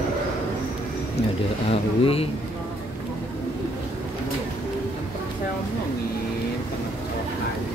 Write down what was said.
Ini ada AW. Saya omongin.